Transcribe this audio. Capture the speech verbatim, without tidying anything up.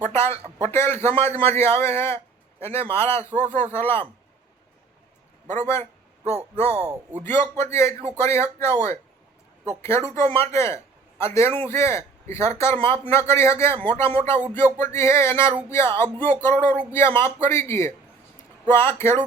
પટાલ પટેલ સમાજમાંથી આવે છે, એને મારા સો સો સલામ, બરોબર? તો જો ઉદ્યોગપતિ એટલું કરી શકતા હોય તો ખેડૂતો માટે આ દેણું છે એ સરકાર માફ ન કરી શકે? મોટા મોટા ઉદ્યોગપતિ છે, એના રૂપિયા અબજો કરોડો રૂપિયા માફ કરી દે તો આ ખેડૂત.